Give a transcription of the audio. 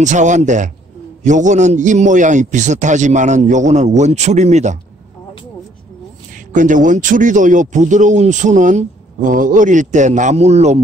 사화인데 요거는 잎 모양이 비슷하지만은 요거는 원추리입니다. 근데 원추리도 요 부드러운 수는 어릴 때 나물로.